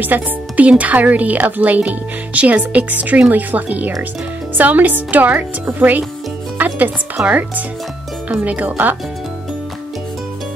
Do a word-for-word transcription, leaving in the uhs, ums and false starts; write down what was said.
That's the entirety of Lady. She has extremely fluffy ears. So I'm gonna start right at this part. I'm gonna go up.